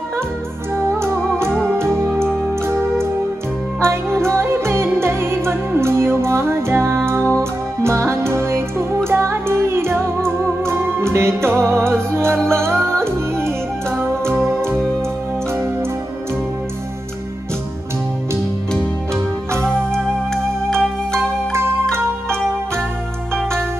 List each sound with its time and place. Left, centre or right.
0.9 s music: right